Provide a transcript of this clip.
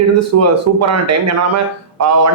வந்து சூப்பரான டைம். ஏன்னா நம்ம